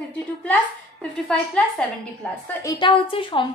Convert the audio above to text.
52 plus, 55 plus, 70 plus। তো এটা হচ্ছে।